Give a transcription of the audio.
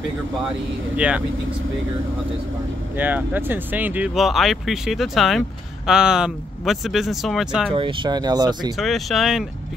Bigger body, and everything's bigger on this body. Yeah, that's insane, dude. Well, I appreciate the time. What's the business one more time? Victoria Shine LLC. So Victoria Shine.